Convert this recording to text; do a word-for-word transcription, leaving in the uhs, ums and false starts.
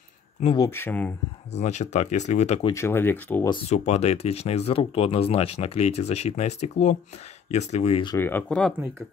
Ну, в общем, значит так, если вы такой человек, что у вас все падает вечно из рук, то однозначно клейте защитное стекло. Если вы же аккуратный, как